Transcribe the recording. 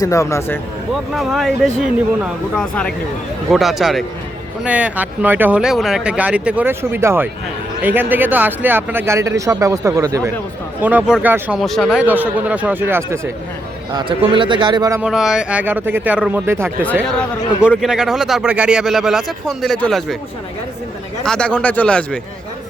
চিন্তা ভাবনা আছে? বক না ভাই, বেশি নিব না, গোটা চারেক নিব। গোটা চারেক, মানে 8-9টা হলে ওনার একটা গাড়িতে করে সুবিধা হয়। এখান থেকে তো আসলে আপনারা গাড়িটারি সব ব্যবস্থা করে দেবেন, কোনো প্রকার সমস্যা নাই। দর্শক বন্ধুরা সরাসরি আসতেছে। আচ্ছা, কুমিল্লাতে গাড়ি ভাড়া মনে হয় 11 থেকে 13-র মধ্যেই থাকতেছে। তো গরু কেনাকাটা হলে তারপরে গাড়ি অ্যাভেলেবেল আছে, ফোন দিলে চলে আসবে, আধা ঘন্টা চলে আসবে।